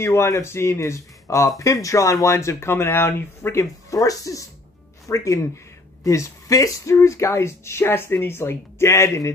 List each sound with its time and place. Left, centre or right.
0.0 s speech: left
3.9 s speech: left